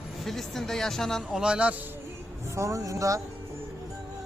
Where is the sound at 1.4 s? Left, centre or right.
Centre.